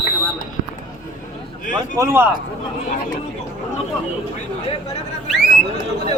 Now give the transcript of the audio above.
Kolwa.